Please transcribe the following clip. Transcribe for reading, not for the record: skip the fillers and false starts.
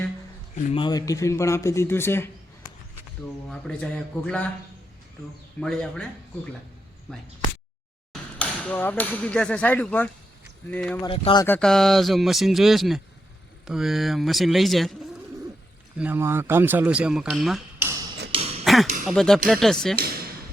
અને માવે ટિફિન પણ આપી દીધું છે. તો આપણે જઈએ કુકલા. તો મળીએ આપણે કુકલા. બાય. તો આપણે પૂકી જશે સાઈડ ઉપર ને અમારા કાળા કાકા જો મશીન જોઈએ છે ને, તો એ મશીન લઈ જાય. અને આમાં કામ ચાલુ છે આ મકાનમાં. આ બધા ફ્લેટ જ છે.